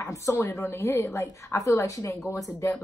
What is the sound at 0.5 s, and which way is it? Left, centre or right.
A woman's voice, left.